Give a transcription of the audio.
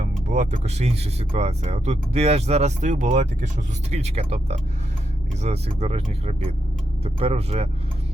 Була також інша ситуація. Отут, де я ж зараз стою, була тільки що зустрічка, тобто із-за цих дорожніх робіт. Тепер вже.